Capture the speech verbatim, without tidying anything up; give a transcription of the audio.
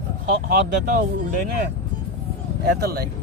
হদ দে তো উল্টে নে এত লাই।